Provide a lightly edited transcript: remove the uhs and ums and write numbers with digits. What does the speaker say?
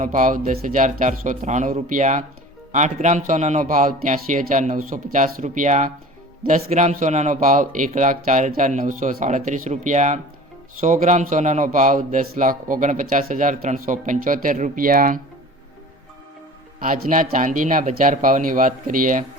ભાવ 10,493 રૂપિયા, 8 ગ્રામ સોનાનો ભાવ 83,950 રૂપિયા, 10 ગ્રામ સોનાનો ભાવ 1,04,937 રૂપિયા, 100 ગ્રામ સોનાનો ભાવ 10,49,375 રૂપિયા. આજના ચાંદીના બજાર ભાવની વાત કરીએ.